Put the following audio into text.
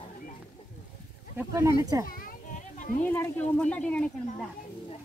எப்ப நினைச்ச? நீ நினைக்க, உன் பொண்டாட்டி நினைக்கணும்ல.